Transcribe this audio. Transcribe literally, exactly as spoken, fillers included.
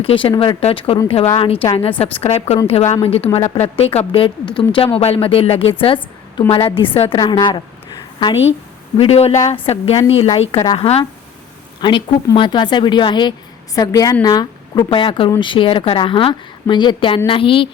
नोटिफिकेशनवर touch करून ठेवा आणि चॅनल सबस्क्राईब करून ठेवा, म्हणजे तुम्हाला प्रत्येक अपडेट तुमच्या मोबाईलमध्ये लगेचच तुम्हाला दिसत राहणार. आणि व्हिडिओला सगळ्यांनी लाईक करा हां, आणि खूप महत्त्वाचा व्हिडिओ आहे, सगळ्यांना कृपया करून शेअर करा हां, म्हणजे त्यांनाही.